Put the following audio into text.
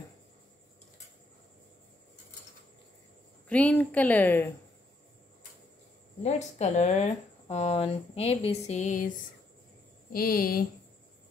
Green color. Let's color on ABCs. A.